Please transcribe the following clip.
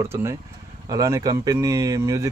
పడుతున్నాయి. అలానే company music.